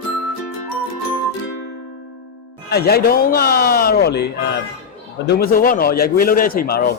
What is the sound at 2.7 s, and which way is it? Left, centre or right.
A man's voice, left.